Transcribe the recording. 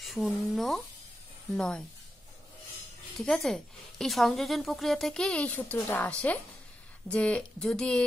0 9। ঠিক আছে, এই সংযোজন প্রক্রিয়া থেকে এই সূত্রটা আসে যে যদি